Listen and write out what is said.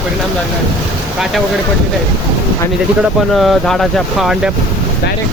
परिणाम झालेला आहे, काट्या वगैरे पडलेल्या आहेत आणि त्या तिकडं पण झाडाच्या फांद्या डायरेक्ट.